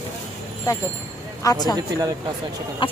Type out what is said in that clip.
Packet. আচ্ছা। এই যে পিলার একটা আছে 100 টাকা।